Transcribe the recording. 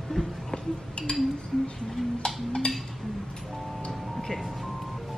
Okay.